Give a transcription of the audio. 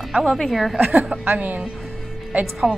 I love it here. I mean, it's probably